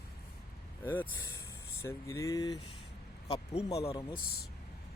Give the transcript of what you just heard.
Evet sevgili kaplumbağalarımız.